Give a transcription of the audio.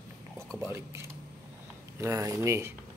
Oh, kebalik. Nah, ini.